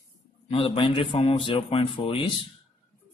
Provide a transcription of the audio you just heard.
Now the binary form of 0.4 is